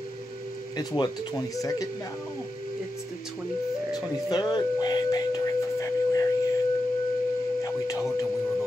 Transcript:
It's what, the 22nd now? It's the 23rd. 23rd? We ain't paid the rent for February yet. And we told them we were going.